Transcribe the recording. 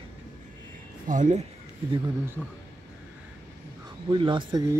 Fern है, ये देखो दोस्तों पूरी लास्ट तक।